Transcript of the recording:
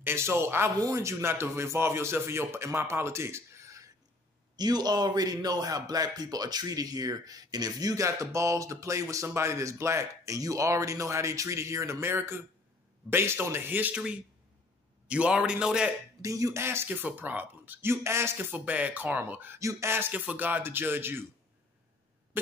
And so I warned you not to involve yourself in my politics. You already know how black people are treated here. And if you got the balls to play with somebody that's black and you already know how they treated here in America, based on the history, you already know that, then you asking for problems. You asking for bad karma. You asking for God to judge you.